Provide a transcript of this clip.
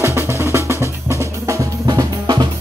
(no speech)